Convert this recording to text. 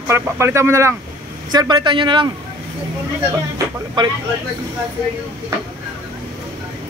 Palitan mo na lang. Sir, palitan nyo na lang. Palit.